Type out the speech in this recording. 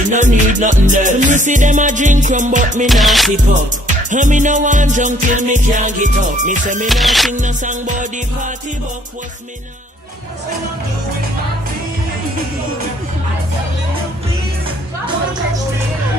No need nothing else. Me see them a drink rum, but me nah sip up. And me no want junk till me can't get up. Me say me nah sing no song but the party, but what's me now?